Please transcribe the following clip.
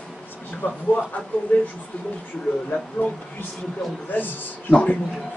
Qui parfois attendaient justement que la plante puisse monter en graines pour les manger.